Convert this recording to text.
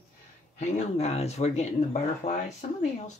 Hang on, guys. We're getting the butterfly. Somebody else.